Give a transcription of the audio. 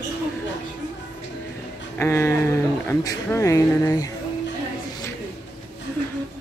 And I'm trying, and I